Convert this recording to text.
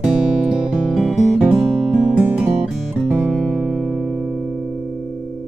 (no speech)